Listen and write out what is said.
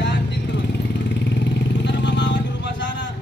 Anjing terus. Sementara Mama Awan di rumah sana.